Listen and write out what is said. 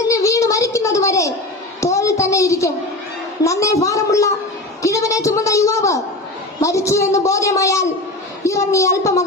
വീണ് മരിക്കുന്നത് വരെ തോളിൽ തന്നെ ഇരിക്കും. നന്നേ ഭാരമുള്ള കിഴവനെ ചുമന്ന യുവാവ് മരിച്ചു എന്ന് ബോധ്യമായാൽ ഇറങ്ങി അല്പം.